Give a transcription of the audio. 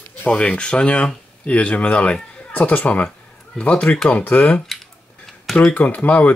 Powiększenie i jedziemy dalej. Co też mamy? Dwa trójkąty. Trójkąt mały,